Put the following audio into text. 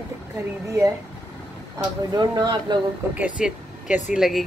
खरीदी है। अब I don't know आप लोगों को कैसी लगेगी।